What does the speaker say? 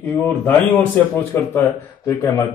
ओर दाईं ओर से अप्रोच करता है तो ये कहलाता।